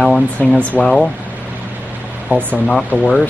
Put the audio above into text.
Balancing as well. Also not the worst.